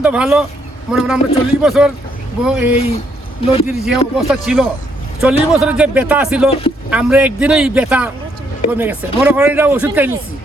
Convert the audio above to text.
তো ভালো, মনে করেন আমরা 40 বছর এই নদীর যে অবস্থা ছিল, 40 বছরের যে ব্যথা ছিল, আমরা একদিনেই ব্যথা কমে গেছে। মনে করেন এটা ওষুধ খাই নিছি।